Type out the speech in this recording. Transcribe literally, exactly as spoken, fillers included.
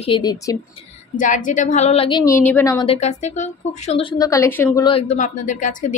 দেখিয়ে দিচ্ছি। যার যেটা ভালো লাগে নিয়ে নেবেন আমাদের কাছ থেকে। খুব সুন্দর সুন্দর কালেকশনগুলো একদম আপনাদের কাছে।